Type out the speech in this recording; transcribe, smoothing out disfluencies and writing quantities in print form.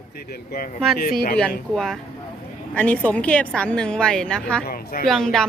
4 เดือนกว่าครับ มา4 เดือนกว่า อันนี้สมเคฟ31ไว้นะคะ เครื่องดำ